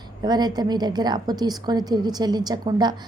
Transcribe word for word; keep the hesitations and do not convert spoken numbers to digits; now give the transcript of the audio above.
ఎవరైతే మీ దగ్గర అప్పు తీసుకొని తిరిగి చెల్లించకుండా.